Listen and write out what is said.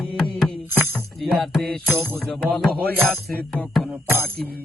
টিয়াতে সবুজ বল হইয়াছে তখন পাখি।